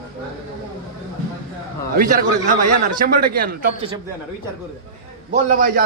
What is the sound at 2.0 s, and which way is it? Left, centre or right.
A man's voice, right.